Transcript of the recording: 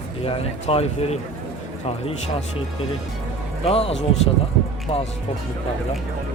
Yani tarihleri, tarihi şahsiyetleri daha az olsa da bazı topluluklarda.